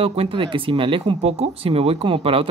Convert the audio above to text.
Cuenta de que si me alejo un poco, si me voy como para otra